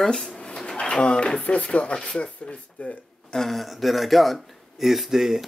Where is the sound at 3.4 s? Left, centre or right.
Centre.